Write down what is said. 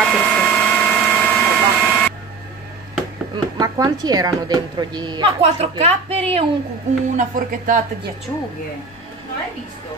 Ma quanti erano dentro gli Ma quattro capperi e una forchettata di acciughe. Non hai visto?